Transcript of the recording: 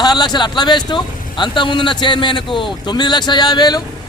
6 లక్షలు అట్లా వేస్ట్. అంత ముందున్న చైర్మన్కు 9,50,000.